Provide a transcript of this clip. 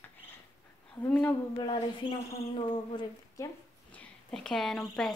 La piumina può volare fino a quando vorrete, perché non pesa.